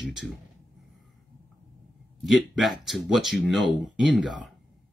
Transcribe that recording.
You to. Get back to what you know in God.